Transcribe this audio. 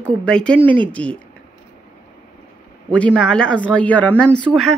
كوبايتين من الدقيق، ودي معلقة صغيرة ممسوحة.